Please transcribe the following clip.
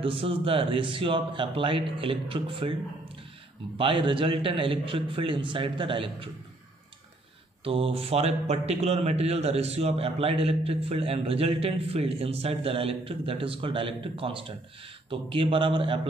This is the ratio of applied electric field by resultant electric field inside the dielectric. तो for a particular material the ratio of applied electric field and resultant field inside the dielectric, that is called dielectric constant. तो के बराबर।